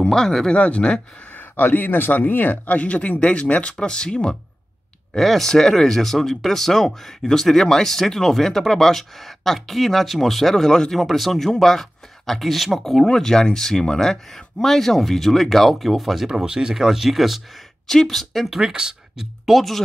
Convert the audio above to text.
Mar, é verdade, né? Ali nessa linha, a gente já tem 10 metros para cima. É sério, é exerção de pressão. Então você teria mais 190 para baixo. Aqui na atmosfera, o relógio tem uma pressão de 1 bar. Aqui existe uma coluna de ar em cima, né? Mas é um vídeo legal que eu vou fazer para vocês, aquelas dicas, tips and tricks de todos os